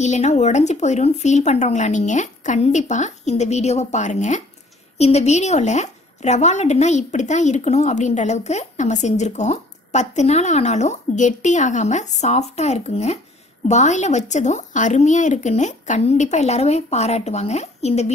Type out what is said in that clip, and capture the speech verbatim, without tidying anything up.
இல்லைன்னா உடஞ்சி போயிடும்னு ஃபீல் பண்ணுறவங்களா நீங்கள் கண்டிப்பாக இந்த வீடியோவை பாருங்கள். இந்த வீடியோவில் ரவா லட்டுனா இப்படி தான் இருக்கணும் அப்படின்ற அளவுக்கு நம்ம செஞ்சுருக்கோம். பத்து நாள் ஆனாலும் கெட்டி ஆகாமல் சாஃப்டாக இருக்குங்க. வாயில் வச்சதும் அருமையாக இருக்குன்னு கண்டிப்பாக எல்லாருமே பாராட்டுவாங்க. இந்த.